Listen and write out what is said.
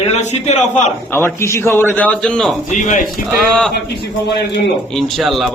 এটা হলো শীতের অফার। আমার কৃষি খবরে দেওয়ার জন্য। জি ভাই, শীতের অফার কৃষি খবরের জন্য। ইনশাআল্লাহ।